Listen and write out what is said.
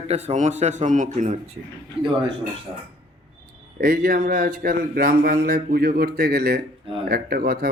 একটা সমস্যার সম্মুখীন হচ্ছি। কী ধরনের সমস্যা? এই যে আমরা আজকাল গ্রাম বাংলায় পুজো করতে গেলে একটা কথা।